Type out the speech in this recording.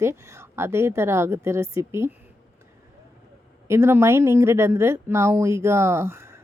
ಅದೇ ಥರ ಆಗುತ್ತೆ ರೆಸಿಪಿ. ಇದರ ಮೈನ್ ಇಂಗ್ರೀಡಿಯೆಂಟ್ ಅಂದರೆ ನಾವು ಈಗ.